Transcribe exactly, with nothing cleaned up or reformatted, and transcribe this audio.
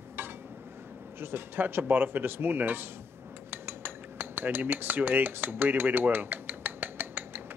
Just a touch of butter for the smoothness. And you mix your eggs really, really well.